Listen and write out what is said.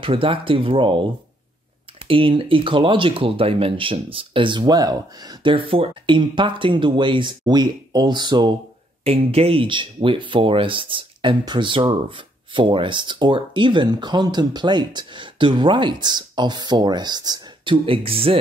productive role in ecological dimensions as well, therefore impacting the ways we also engage with forests and preserve forests, or even contemplate the rights of forests to exist.